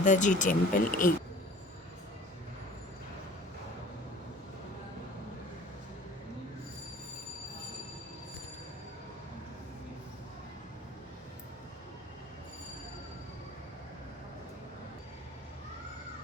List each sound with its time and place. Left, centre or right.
0.0 s speech: left